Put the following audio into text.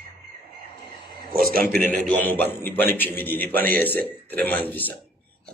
Because company no de wɔn ba no, nipa no twe mi di, nipa no yɛ sɛ 3 months visa.